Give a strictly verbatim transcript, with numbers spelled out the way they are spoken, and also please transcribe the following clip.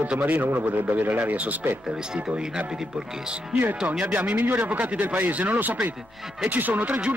Sottomarino uno potrebbe avere l'aria sospetta vestito in abiti borghesi. Io e Tony abbiamo i migliori avvocati del paese, non lo sapete? E ci sono tre giudici.